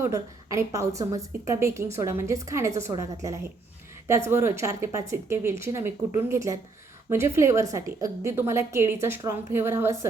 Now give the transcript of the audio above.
Powder आणि पाव चमच इतका बेकिंग सोडा म्हणजेच खाण्याचा सोडा घातलेला आहे. त्याचबरोबर 4 ते 5 इतके वेलची मी कुटून घेतल्यात, म्हणजे फ्लेवरसाठी. अगदी तुम्हाला केळीचा स्ट्रॉंग फ्लेवर हवा असेल.